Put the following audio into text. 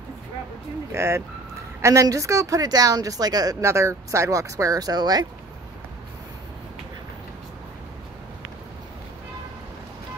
Good. And then just go put it down just like another sidewalk square or so away.